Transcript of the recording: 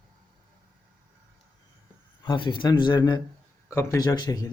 Hafiften üzerine kaplayacak şekilde.